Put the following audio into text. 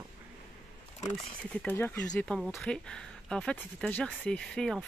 Il y a aussi cette étagère que je vous ai pas montré. Alors, en fait, cette étagère, c'est fait en